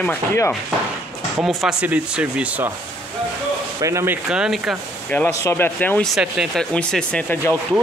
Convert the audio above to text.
Aqui, ó, como facilita o serviço, ó. Perna mecânica, ela sobe até 1,70, 1,60 de altura.